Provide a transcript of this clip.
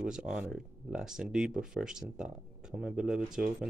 Was honored, last in deed, but first in thought. Come, my beloved, to open.